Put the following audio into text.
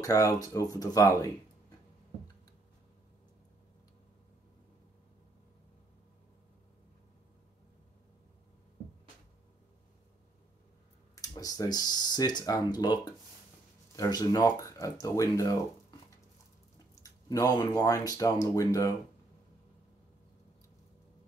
Out over the valley. As they sit and look, there's a knock at the window. Norman winds down the window.